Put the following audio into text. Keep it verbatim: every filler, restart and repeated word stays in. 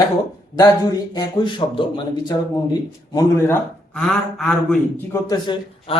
দেখো, দা জুরি একই শব্দ, মানে বিচারক মন্ডলী মন্ডলীরা আর আর্গুইং কি করতেছে? আর।